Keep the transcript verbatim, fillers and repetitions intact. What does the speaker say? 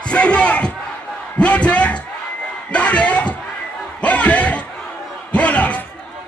Say what? Wote? Bado? Okay. Hola.